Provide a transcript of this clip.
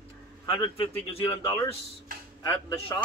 150 New Zealand dollars at the shop.